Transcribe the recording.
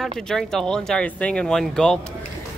Have to drink the whole entire thing in one gulp.